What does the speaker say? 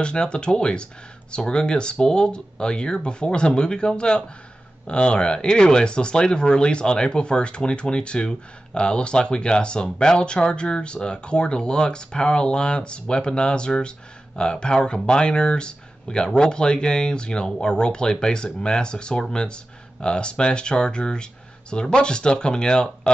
Pushing out the toys. So we're going to get spoiled a year before the movie comes out? All right. Anyway, so slated for release on April 1st, 2022. Looks like we got some Battle Chargers, Core Deluxe, Power Alliance, Weaponizers, Power Combiners. We got roleplay games, you know, our roleplay basic mass assortments, Smash Chargers. So there's a bunch of stuff coming out.